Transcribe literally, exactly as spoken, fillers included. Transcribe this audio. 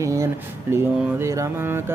لينذر من.